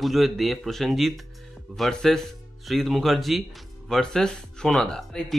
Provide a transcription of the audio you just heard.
পুজোয় দেব Prosenjit versus Srijit Mukherjee versus সোনাদা, এই।